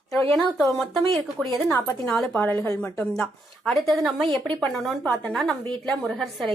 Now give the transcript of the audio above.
ஏன்னா மொத்தமே இருக்கக்கூடியது 44 பாடல்கள் மட்டும்தான். அடுத்தது நம்ம எப்படி பண்ணணும்னு பார்த்தோம்னா, நம்ம வீட்டில் முருகர் சிலை.